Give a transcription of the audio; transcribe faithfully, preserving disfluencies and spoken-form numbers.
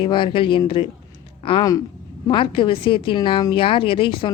செய்வார்கள் என்று. ஆம், மார்க்க விஷயத்தில் நாம் யார் எதை சொன்னாலும்.